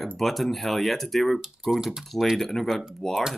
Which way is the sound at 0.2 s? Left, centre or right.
Centre.